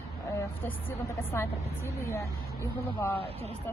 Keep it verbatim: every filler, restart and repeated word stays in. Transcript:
Е, Хтось ціл, наприклад, снайпер поцілює, і голова через те,